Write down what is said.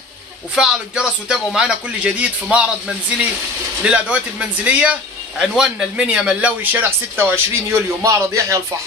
وفعلوا الجرس وتابعوا معانا كل جديد في معرض منزلي للادوات المنزلية. عنواننا المنيا ملوي، شارع 26 يوليو، معرض يحيى الفحار.